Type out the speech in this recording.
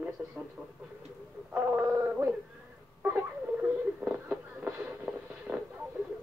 Assassin, toi. Oui.